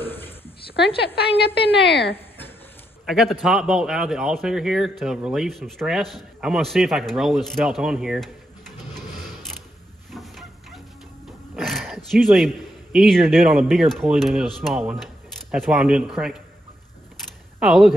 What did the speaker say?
Scrunch that thing up in there. I got the top bolt out of the alternator here to relieve some stress. I'm going to see if I can roll this belt on here. It's usually easier to do it on a bigger pulley than it is a small one. That's why I'm doing the crank. Oh, look.